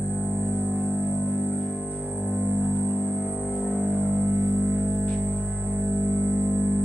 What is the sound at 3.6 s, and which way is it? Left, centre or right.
Music, right.